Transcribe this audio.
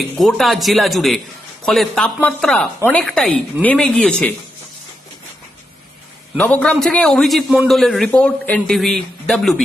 গোটা জেলা জুড়ে, ফলে তাপমাত্রা অনেকটাই নেমে গিয়েছে। নবগ্রাম থেকে অভিজিৎ মণ্ডলের report, NTV WB।